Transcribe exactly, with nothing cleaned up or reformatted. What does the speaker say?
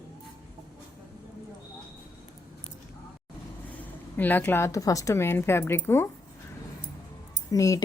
ఇలా cloth first main fabric neat.